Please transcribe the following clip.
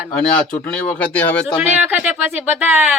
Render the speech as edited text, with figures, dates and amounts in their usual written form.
અને આ ચૂંટણી વખતે હવે તમે ચૂંટણી વખતે પછી બધા.